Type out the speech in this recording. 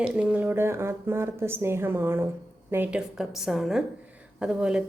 നിങ്ങളോട് ആത്മാർത്ഥ സ്നേഹമാണോ? Knight of cups ആണ്. അതുപോലെ.